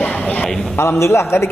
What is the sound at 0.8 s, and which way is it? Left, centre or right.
Speech, left.